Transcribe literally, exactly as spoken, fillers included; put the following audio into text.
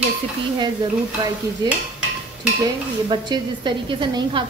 Recipe है, ज़रूर try कीजिए, ठीक है। ये बच्चे जिस तरीके से नहीं खाते।